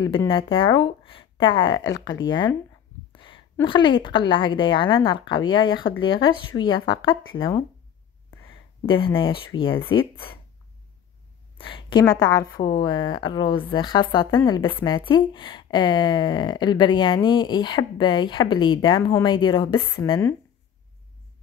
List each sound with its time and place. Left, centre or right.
0.0 s a woman's voice: centre
8.8 s a woman's voice: left
11.6 s a woman's voice: centre